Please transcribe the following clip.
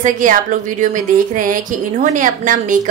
जैसा कि आप लोग वीडियो में देख रहे हैं कि इन्होंने अपना मेकअप।